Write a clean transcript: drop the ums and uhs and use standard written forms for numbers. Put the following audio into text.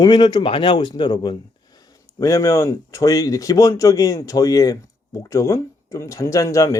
고민을 좀 많이 하고 있습니다, 여러분. 왜냐면 저희 기본적인 저희의 목적은 좀 잔잔잔.